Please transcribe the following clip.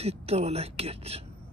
Titta vad läckert.